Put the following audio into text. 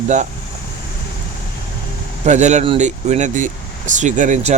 ప్రజల నుండి వినతి స్వీకరించారు.